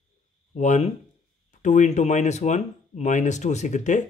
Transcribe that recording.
1, 2 into minus 1 minus 2 ಸಿಗುತ್ತೆ.